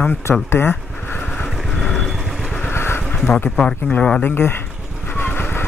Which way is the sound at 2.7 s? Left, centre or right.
Left.